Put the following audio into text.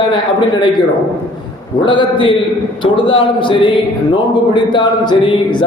அப்படின்னு நினைக்கிறோம். உலகத்தில் தொழுதாலும் சரி, நோன்பு பிடித்தாலும் சரி,